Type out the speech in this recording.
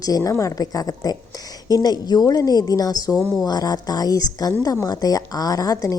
ಪೂಜೆಯನ್ನು ಮಾಡಬೇಕಾಗತ್ತೆ. ಇನ್ನು ಏಳನೇ ದಿನ ಸೋಮವಾರ ತಾಯಿ ಸ್ಕಂದ ಮಾತೆಯ ಆರಾಧನೆ.